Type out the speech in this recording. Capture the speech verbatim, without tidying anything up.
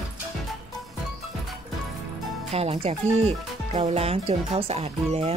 ค่ะหลังจากที่เราล้างจนเขาสะอาดดีแล้ว